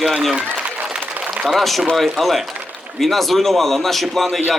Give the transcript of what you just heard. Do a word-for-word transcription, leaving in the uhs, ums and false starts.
Океанів Тарас Чубай, але війна зруйнувала наші плани як.